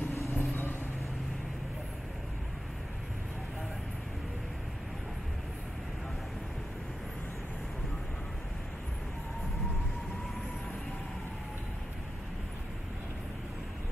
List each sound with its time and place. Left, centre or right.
0.1 s vehicle: left